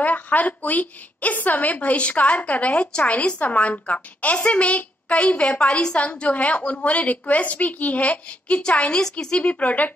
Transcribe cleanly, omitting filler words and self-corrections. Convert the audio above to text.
है हर कोई इस समय बहिष्कार कर रहा है चाइनीज सामान का। ऐसे में कई व्यापारी संघ जो है उन्होंने रिक्वेस्ट भी की है कि चाइनीज किसी भी प्रोडक्ट।